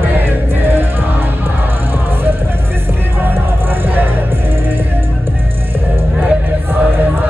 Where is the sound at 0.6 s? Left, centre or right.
Right.